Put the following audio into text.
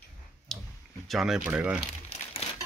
जाना ही पड़ेगा।